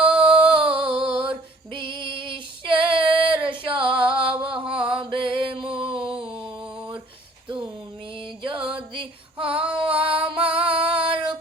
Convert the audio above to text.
বিশ্বের সব হবে মোর। তুমি যদি হও আমার।